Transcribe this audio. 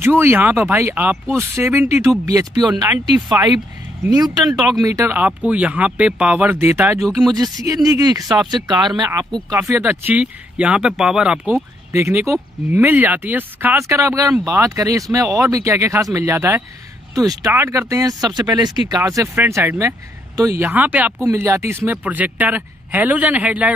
जो यहाँ पर भाई आपको 72 bhp और 95 Newton torque metre आपको यहाँ पे पावर देता है, जो कि मुझे CNG के हिसाब से कार में आपको काफ़ी ज़्यादा अच्छी यहाँ पे पावर आपको देखने को मिल जाती है। खासकर अगर हम बात करें इसमें और भी क्या क्या खास मिल जाता है, तो स्टार्ट करते हैं सबसे पहले इसकी कार से फ्रंट साइड में। तो यहाँ पे आपको मिल जाती है इसमें projector, halogen headlight.